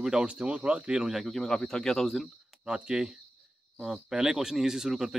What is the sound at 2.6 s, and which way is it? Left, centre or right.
Speech, right.